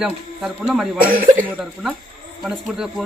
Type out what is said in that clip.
తరపున మరియు వనమూరు తరపున మనస్ఫూర్తిగా.